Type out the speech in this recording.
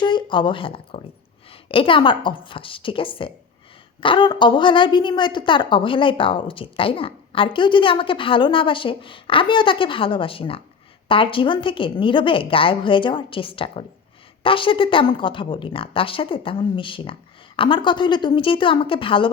অবহেলা করি। এটা আমার অভ্যাস, ঠিক আছে? কারণ অবহেলার বিনিময়ে তো তার অবহেলাই পাওয়া উচিত, তাই না? আর কেউ যদি আমাকে ভালো না বাসে, আমিও তাকে ভালোবাসি না। তার জীবন থেকে নীরবে গায়েব হয়ে যাওয়ার চেষ্টা করি। তার সাথে তেমন কথা বলি না, তার সাথে তেমন মিশি না। আমার কথা হলো, তুমি যেহেতু আমাকে ভালো।